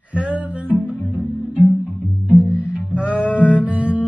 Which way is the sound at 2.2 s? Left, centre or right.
Right.